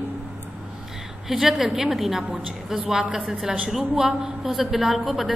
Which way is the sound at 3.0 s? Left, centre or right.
Right.